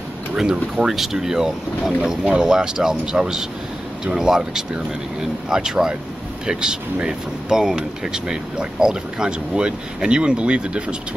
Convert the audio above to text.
In the recording studio on one of the last albums, I was doing a lot of experimenting, and I tried picks made from bone and picks made like all different kinds of wood, and you wouldn't believe the difference between